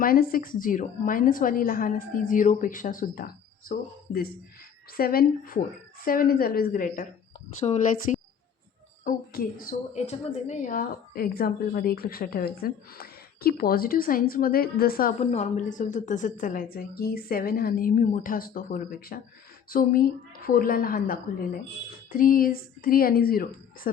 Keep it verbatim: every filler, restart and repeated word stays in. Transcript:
Minus six zero मायनसवाली लहान असती झिरोपेक्षा सुद्धा. So this seven four seven is always greater. So let's see. Okay, so याच्यामध्ये ना या एक्झाम्पलमध्ये एक लक्षात ठेवायचं की पॉझिटिव्ह साईन्समध्ये जसं आपण नॉर्मली चालतो तसंच चालायचं आहे की सेवन हा नेहमी मोठा असतो फोरपेक्षा. सो मी फोरला लहान दाखवलेलं आहे. Three is three आणि झिरो.